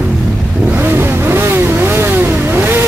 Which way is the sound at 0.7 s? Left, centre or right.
Right.